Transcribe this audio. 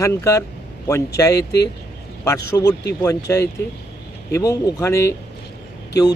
এখানকার পঞ্চায়েতের, পার্শ্ববর্তী পঞ্চায়েতে এবং ওখানে কেউ।